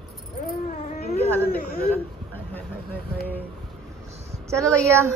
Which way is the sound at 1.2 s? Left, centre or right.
Centre.